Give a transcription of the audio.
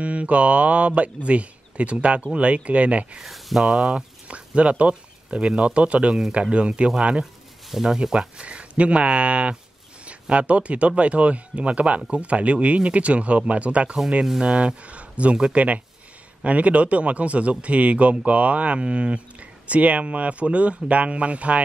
Có bệnh gì thì chúng ta cũng lấy cái cây này, nó rất là tốt, tại vì nó tốt cho cả đường tiêu hóa nữa, nó hiệu quả. Nhưng mà tốt thì tốt vậy thôi, nhưng mà các bạn cũng phải lưu ý những cái trường hợp mà chúng ta không nên dùng cái cây này. Những cái đối tượng mà không sử dụng thì gồm có chị em phụ nữ đang mang thai.